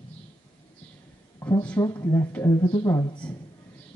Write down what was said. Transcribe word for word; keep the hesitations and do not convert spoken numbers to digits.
Cross rock left over the right.